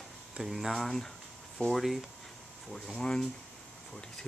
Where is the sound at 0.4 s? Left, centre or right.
Centre.